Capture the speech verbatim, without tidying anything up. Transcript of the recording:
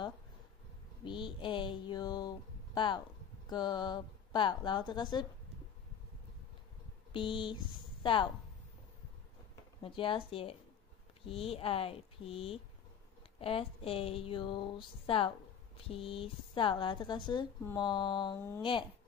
B A U 包 kerbau，然后这个是 pisau，我就要写 P I P S A U sau pisau，然后这个是 monyet。